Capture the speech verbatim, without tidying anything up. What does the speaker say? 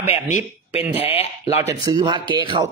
แบบนี้เป็นแท้เราจะซื้อพระเก๊เข้า